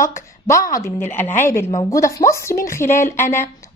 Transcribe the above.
بعض من الألعاب الموجودة في مصر من خلال أنا.